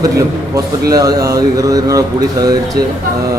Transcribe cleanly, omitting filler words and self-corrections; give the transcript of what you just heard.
ഹോസ്പിറ്റലിലെ അധികൃതരോട് കൂടി സഹകരിച്ച്.